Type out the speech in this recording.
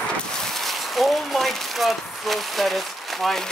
Oh my god, so satisfying.